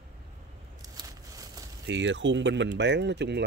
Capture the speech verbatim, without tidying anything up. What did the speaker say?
Thì khuôn bên mình bán nói chung là.